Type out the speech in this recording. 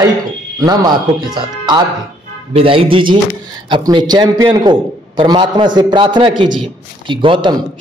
को नम आंखों के साथ आप भी विदाई दीजिए। अपने चैंपियन को परमात्मा से प्रार्थना कीजिए कि गौतम।